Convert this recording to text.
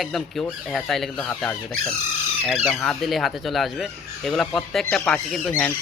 একদম কিউট। হ্যাঁ, চাইলে কিন্তু হাতে আসবে, দেখছেন একদম হাত দিলে হাতে চলে আসবে। এগুলো প্রত্যেকটা পাখি কিন্তু হ্যান্ড।